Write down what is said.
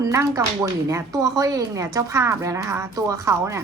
นั่งกังวลอยู่เนี่ย ตัวเขาเองเนี่ยเจ้าภาพเลยนะคะ ตัวเขาเนี่ย